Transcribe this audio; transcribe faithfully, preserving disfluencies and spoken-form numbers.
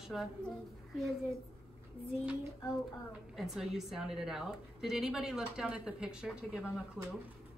Because it's Z O O. And so you sounded it out. Did anybody look down at the picture to give them a clue?